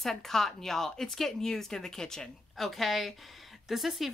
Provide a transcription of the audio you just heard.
Cotton, y'all. It's getting used in the kitchen, okay? Does this even